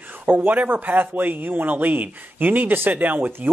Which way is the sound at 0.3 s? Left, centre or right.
Right.